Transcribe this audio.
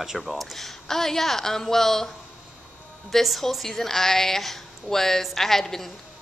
Got you involved. Yeah, well, this whole season I had been